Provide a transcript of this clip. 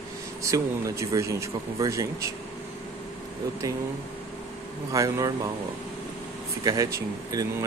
Se eu uno a divergente com a convergente, eu tenho um raio normal, ó. Fica retinho. Ele não